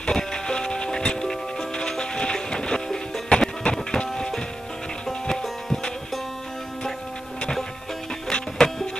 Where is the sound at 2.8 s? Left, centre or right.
Centre.